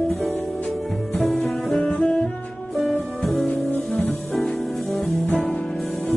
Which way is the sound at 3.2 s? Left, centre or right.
Centre.